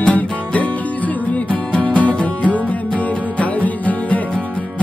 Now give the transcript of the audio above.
できずに夢見る旅路へ。